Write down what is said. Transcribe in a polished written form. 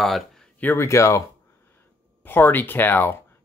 Here we go. Party cow.